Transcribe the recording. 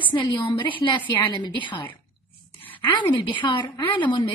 درسنا اليوم رحلة في عالم البحار. عالم البحار عالم.